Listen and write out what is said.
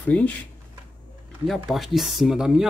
Frente e a parte de cima da minha